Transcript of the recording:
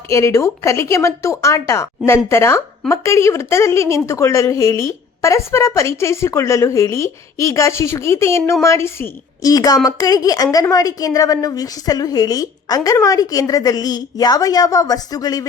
2. ಕಲಿಕೆ ಮತ್ತು ಆಟ. ನಂತರ ಮಕ್ಕಳಿಗೆ ವೃತ್ತದಲ್ಲಿ ನಿಂತುಕೊಳ್ಳಲು ಹೇಳಿ, ಪರಸ್ಪರ ಪರಿಚಯಿಸಿಕೊಳ್ಳಲು ಹೇಳಿ. ಈಗ ಶಿಶುಗೀತೆಯನ್ನು ಮಾಡಿಸಿ. ಈಗ ಮಕ್ಕಳಿಗೆ ಅಂಗನವಾಡಿ ಕೇಂದ್ರವನ್ನು ವೀಕ್ಷಿಸಲು ಹೇಳಿ. ಅಂಗನವಾಡಿ ಕೇಂದ್ರದಲ್ಲಿ ಯಾವ ಯಾವ ವಸ್ತುಗಳಿವೆ?